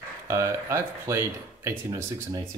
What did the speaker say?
I've played 1806 and